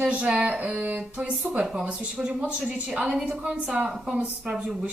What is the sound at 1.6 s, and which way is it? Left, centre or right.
Speech, centre.